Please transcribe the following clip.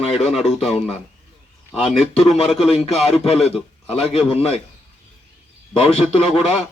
నాయుడు అని అడుగుతా ఉన్నాను. ఆ నెత్తురు మరకలు ఇంకా ఆరిపోలేదు, అలాగే ఉన్నాయి. భవిష్యత్తులో కూడా.